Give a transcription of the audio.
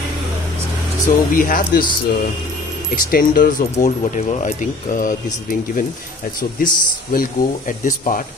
So we have this extenders or bolt, whatever, I think this has been given, and so this will go at this part.